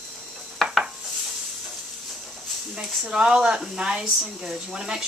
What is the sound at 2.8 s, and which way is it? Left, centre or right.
Speech, centre.